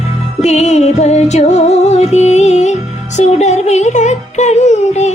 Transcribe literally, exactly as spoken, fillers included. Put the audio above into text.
தீபஜோதி சுடர்விடக் கண்டேன்.